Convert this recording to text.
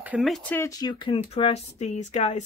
Committed, you can press these guys.